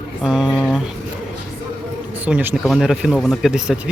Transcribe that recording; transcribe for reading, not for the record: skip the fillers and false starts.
Соняшникова нерафінована 58.